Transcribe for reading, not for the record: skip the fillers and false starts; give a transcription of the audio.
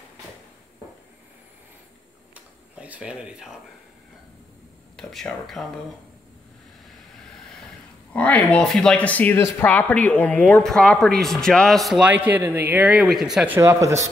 Nice vanity top. Tub shower combo. All right, well, if you'd like to see this property or more properties just like it in the area, we can set you up with a